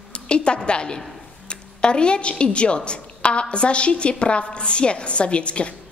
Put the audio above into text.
И так далее. Речь идет о защите прав всех советских.